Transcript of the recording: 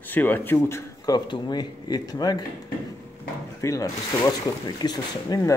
Szivattyút kaptunk mi itt meg. Pillanat, ezt a vackot még kiszeszem innen.